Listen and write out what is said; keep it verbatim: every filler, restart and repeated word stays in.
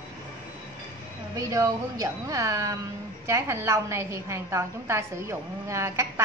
Video hướng dẫn uh, trái thanh long này thì hoàn toàn chúng ta sử dụng uh, cắt tay.